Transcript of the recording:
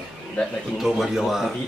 Lakini utongoria wa